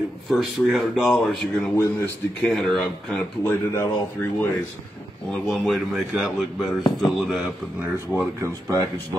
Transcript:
First $300, you're going to win this decanter. I've kind of laid it out all three ways. Only one way to make that look better is fill it up, and there's what it comes packaged.